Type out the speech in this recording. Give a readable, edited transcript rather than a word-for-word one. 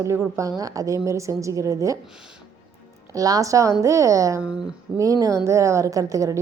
சொல்லிக் கொடுப்பாங்க, அதேமாரி செஞ்சுக்கிறது. லாஸ்ட்டாக வந்து மீன் வந்து வறுக்கிறதுக்கு ரெடி.